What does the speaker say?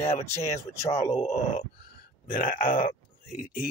Have a chance with Charlo. Man, he